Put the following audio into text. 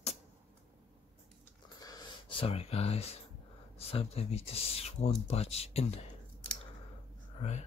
Sorry guys, sometimes we just won't budge in, right?